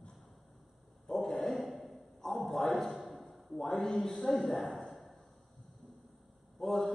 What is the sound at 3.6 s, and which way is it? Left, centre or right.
A man's voice, centre.